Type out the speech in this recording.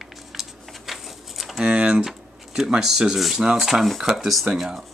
And get my scissors. Now it's time to cut this thing out.